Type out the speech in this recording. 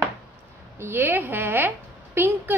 ये है पिंक।